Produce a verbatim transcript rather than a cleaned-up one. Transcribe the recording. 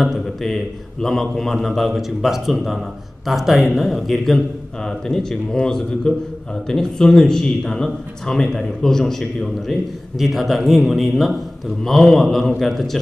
དེ གི དེ བླ མ གོང མ རྣམ པ གི ཅིག འབད བརྩོན དང ན ད ལྟ ཡིན ན ཡང དགེ རྒན དེ ནས ཅིག མང བོ ཟིག གི དེ ནས བརྩོན ལེན བྱས ད ནི ཚང མས ད རེས སློབ སྦྱོང བྱེད གི ཡོད ནི རེད། འདི ད ལྟ ངའི ངོས ནས ཡིན ན དེ གི མ འོངས པ བླ རུང སྒར དུ ཅི།